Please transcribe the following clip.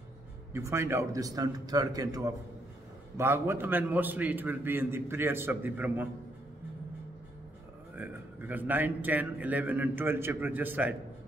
You find out this third canto of Bhagavatam, and mostly it will be in the prayers of the Brahma. Because 9, 10, 11 and 12 chapter, just I